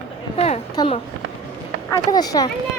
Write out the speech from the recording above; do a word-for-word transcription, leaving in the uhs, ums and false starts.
Ha, tamam. Arkadaşlar.